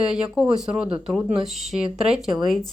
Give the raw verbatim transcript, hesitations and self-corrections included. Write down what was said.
Якогось роду труднощі, треті лиця.